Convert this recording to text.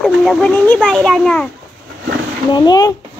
तुम लोगों ने नहीं बाहर आना। मैंने।